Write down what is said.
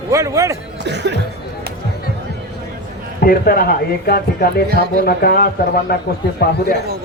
वड वड. फिरत राहा, एका ठिकाणी थांबू नका. सर्वांना कुस्ती पाहू द्या.